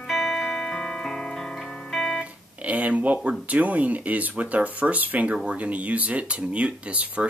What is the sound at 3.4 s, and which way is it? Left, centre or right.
Speech, right.